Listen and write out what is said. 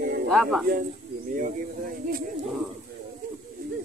දාපන්. මේ වගේම තමයි.